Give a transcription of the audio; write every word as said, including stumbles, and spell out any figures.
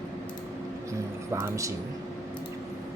အင်းဘာမှမရှိဘူး။